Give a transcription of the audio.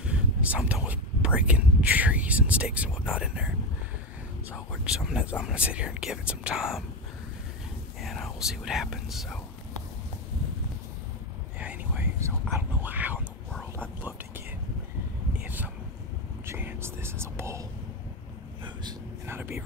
Something was breaking trees and sticks and whatnot in there. So I'm gonna sit here and give it some time, and I will see what happens. So yeah, anyway, so I don't know how in the world I'd love to get if some chance this is a bull moose and not a beaver.